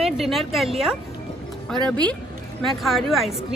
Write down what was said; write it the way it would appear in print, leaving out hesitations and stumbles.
Dinner कर लिया और अभी मैं खा रही हूँ आइसक्रीम।